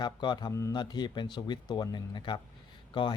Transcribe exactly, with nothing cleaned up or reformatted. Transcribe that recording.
ครับก็ทำหน้าที่เป็นสวิตช์ตัวหนึ่งนะครับ ก็